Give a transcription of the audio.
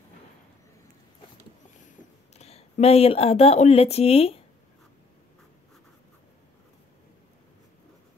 ما هي الأعضاء التي؟